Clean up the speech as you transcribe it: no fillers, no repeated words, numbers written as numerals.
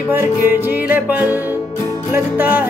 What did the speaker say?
भर के जीले पल लगता।